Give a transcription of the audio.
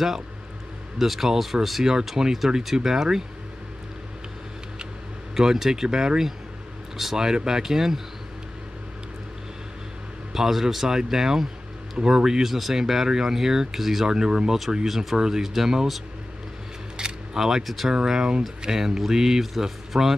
Out. This calls for a CR2032 battery. Go ahead and take your battery, slide it back in, positive side down. We're using the same battery on here because these are new remotes we're using for these demos. I like to turn around and leave the front.